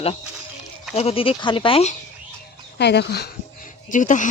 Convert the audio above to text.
দেখো দিদি খালি পায়ে, এই দেখো জুতো।